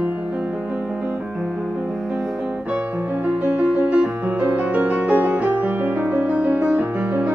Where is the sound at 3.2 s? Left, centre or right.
Right.